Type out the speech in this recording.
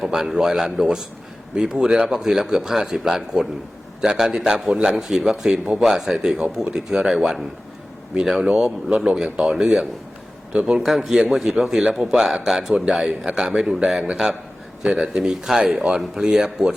ประมาณ100 ล้านโดส มีผู้ได้รับวัคซีนแล้วเกือบ 50 ล้านคน จากการติดตามผลหลังฉีดวัคซีนพบว่าสถิติของผู้ติดเชื้อรายวัน มีแนวโน้มลดลงอย่างต่อเนื่อง ส่วนผลข้างเคียงเมื่อฉีดวัคซีนแล้วพบว่าอาการส่วนใหญ่อาการไม่รุนแรงนะครับ เช่นอาจจะมีไข้อ่อนเพลียปวด